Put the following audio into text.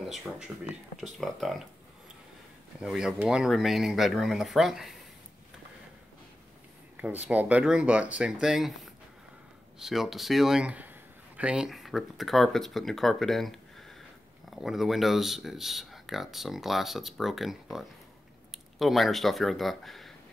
This room should be just about done. And then we have one remaining bedroom in the front. Kind of a small bedroom, but same thing. Seal up the ceiling, paint, rip up the carpets, put new carpet in. One of the windows is got some glass that's broken, but little minor stuff here. The